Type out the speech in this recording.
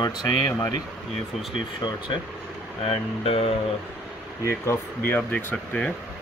Shirts हैं ये हमारी, ये full sleeve shirts है एंड ये कफ भी आप देख सकते हैं।